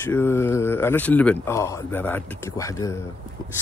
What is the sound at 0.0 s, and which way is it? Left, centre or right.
Speech, centre.